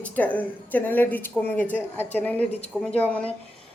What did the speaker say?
চ্যানেলের রিচ কমে গেছে। আর চ্যানেলের রিচ কমে যাওয়া মানে।